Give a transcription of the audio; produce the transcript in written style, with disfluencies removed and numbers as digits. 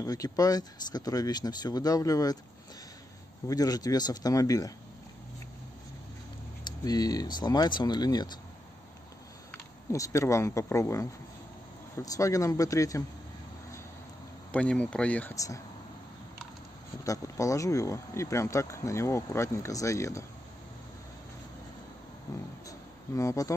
Выкипает, с которой вечно все выдавливает, выдержать вес автомобиля. И сломается он или нет. Ну, сперва мы попробуем Volkswagen B3 по нему проехаться. Вот так вот положу его и прям так на него аккуратненько заеду. Вот. Ну а потом